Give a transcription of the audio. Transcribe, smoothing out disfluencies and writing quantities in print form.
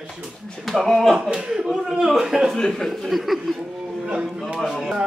Давай. Тихо, тихо. Давай.